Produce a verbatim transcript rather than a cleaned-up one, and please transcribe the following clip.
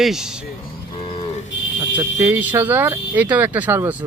তেইশ। আচ্ছা, তেইশ হাজার। এটাও একটা সার বছর।